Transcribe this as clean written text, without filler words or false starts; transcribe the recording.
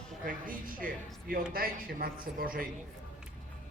Uklęknijcie i oddajcie Matce Bożej.